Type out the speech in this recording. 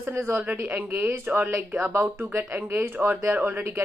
Is already engaged or like about to get engaged, or they are already